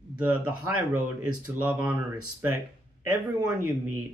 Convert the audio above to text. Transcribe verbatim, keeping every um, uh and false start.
The, the high road is to love, honor, respect everyone you meet.